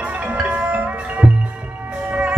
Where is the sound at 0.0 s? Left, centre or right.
Right.